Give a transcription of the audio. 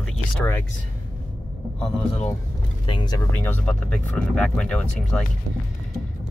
The Easter eggs, all those little things. Everybody knows about the Bigfoot in the back window, it seems like.